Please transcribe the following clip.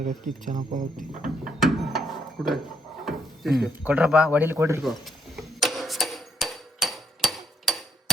ಚೆನ್ನಾಗಿ ಬಂದೈತಿ. ಕೊಡ್ರಿ. ಕೊಡ್ರಪ್ಪ, ಹೊಡಿಲಿ ಕೊಡ್ರಿ.